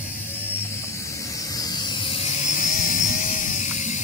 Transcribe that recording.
(no speech)